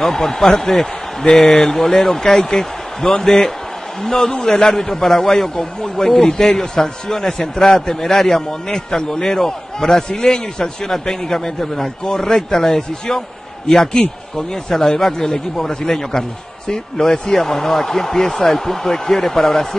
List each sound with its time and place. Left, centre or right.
0.0 s a man's voice: centre